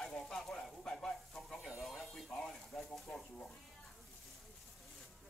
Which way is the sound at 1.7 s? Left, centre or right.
Centre.